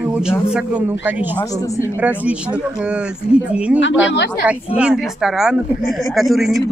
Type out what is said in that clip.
Очень с огромным количеством различных заведений, кофеен, ресторанов, которые не